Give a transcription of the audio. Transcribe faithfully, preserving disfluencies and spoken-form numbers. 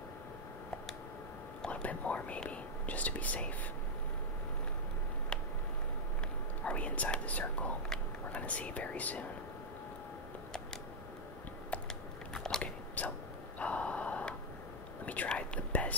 A little bit more, maybe, just to be safe. Are we inside the circle? We're gonna see very soon. Okay, so, uh, let me try the best.